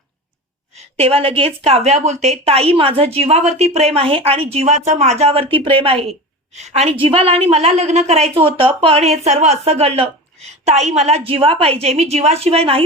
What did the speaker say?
तेव्हा लगेच काव्या बोलते, ताई, माझं जीवावरती प्रेम आहे आणि जीवाचं माझ्यावरती प्रेम आहे आणि जीवाला आणि मला लग्न करायचं होतं, पण हे सर्व असं घडलं. ताई, मला जीवा पाहिजे, मी जीवाशिवाय नाही.